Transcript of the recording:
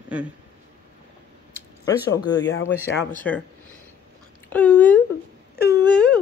It's so good, y'all. I wish y'all was here. Ooh, ooh.